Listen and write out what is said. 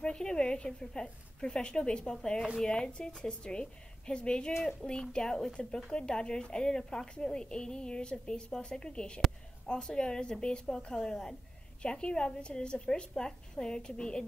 African American professional baseball player in the United States history. His major league debut with the Brooklyn Dodgers ended approximately 80 years of baseball segregation, also known as the baseball color line. Jackie Robinson is the first black player to be